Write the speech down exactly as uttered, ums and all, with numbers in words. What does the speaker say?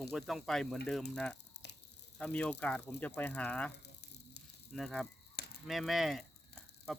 ผมก็ต้องไปเหมือนเดิมนะ ถ้ามีโอกาสผมจะไปหา นะครับ แม่แม่ ป้า